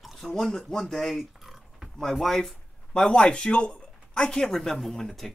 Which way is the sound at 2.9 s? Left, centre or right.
Centre.